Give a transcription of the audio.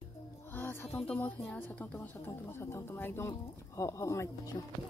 Satung tomo thaya, satung tomo, satung tomo, satung tomo, ekdom hok hok nai.